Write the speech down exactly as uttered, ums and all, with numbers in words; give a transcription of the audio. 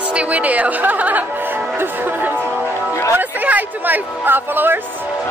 The video. Wanna say hi to my uh, followers?